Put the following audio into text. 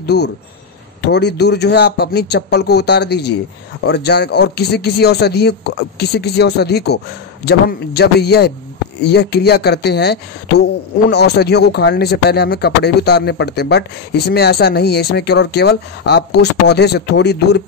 थोड़ी दूर जो है आप अपनी चप्पल को उतार दीजिए। और किसी किसी औषधि को जब यह क्रिया करते हैं तो उन औषधियों को उखाड़ने से पहले हमें कपड़े भी उतारने पड़ते हैं, बट इसमें ऐसा नहीं है। इसमें केवल और केवल आपको उस पौधे से थोड़ी दूर।